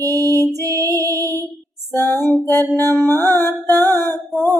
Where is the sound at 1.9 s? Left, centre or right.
Left.